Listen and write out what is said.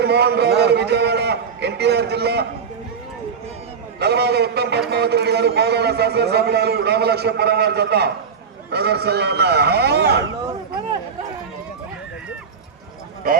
మోహన్ రావు గారు, విజయవాడ, ఎన్టీఆర్ జిల్లా. నలమాద ఉత్తమ్ పద్మావతి రెడ్డి గారు, కోదాడ శాసనసభ్యురాలు, రామలక్ష్మీపురం వారి జత ప్రదర్శనలో ఉన్నాయి.